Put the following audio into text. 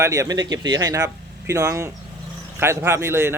รายละเอียดไม่ได้เก็บสีให้นะครับ พี่น้อง ขายสภาพนี้เลยนะ